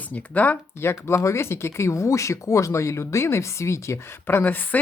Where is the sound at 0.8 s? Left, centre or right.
Left.